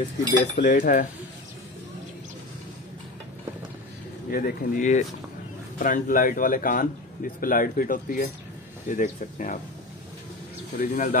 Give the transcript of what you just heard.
इसकी base plate है, ये देखें जी, ये फ्रंट लाइट वाले कान जिस पे लाइट फिट होती है, ये देख सकते हैं आप। ओरिजिनल।